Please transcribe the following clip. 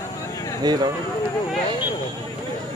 Iya.